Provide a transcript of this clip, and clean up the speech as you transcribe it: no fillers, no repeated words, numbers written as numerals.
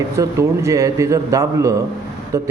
पाईपचं तोंड जे आहे ते जर दाबलं तर.